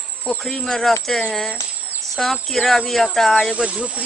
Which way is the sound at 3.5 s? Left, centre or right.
Right.